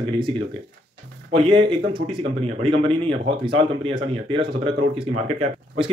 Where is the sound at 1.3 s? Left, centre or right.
Right.